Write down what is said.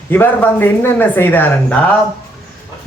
இவர் வந்து என்னென்ன செய்தாருண்டா,